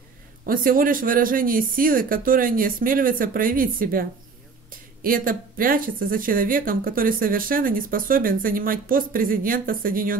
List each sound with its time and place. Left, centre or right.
0.5 s speech: right